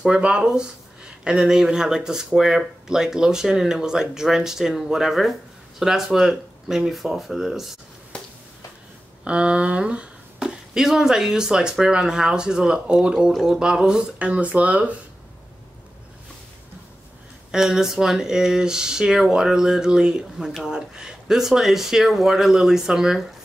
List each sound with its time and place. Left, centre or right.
0.0 s speech: centre
9.2 s speech: centre
17.5 s speech: centre